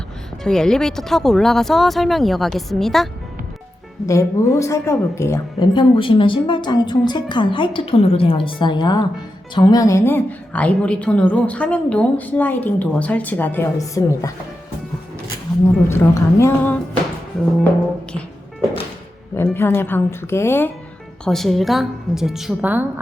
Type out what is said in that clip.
저희 엘리베이터 타고 올라가서 설명 이어가겠습니다. 내부 살펴볼게요. 왼편 보시면 신발장이 총 3칸 화이트 톤으로 되어 있어요. 정면에는 아이보리 톤으로 3연동 슬라이딩 도어 설치가 되어 있습니다. 안으로 들어가면 이렇게 왼편에 방 2개, 거실과 이제 주방,